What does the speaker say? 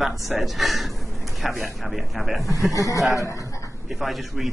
That said, caveat, caveat, caveat. If I just read